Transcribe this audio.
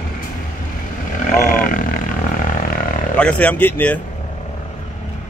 Like I said, I'm getting there.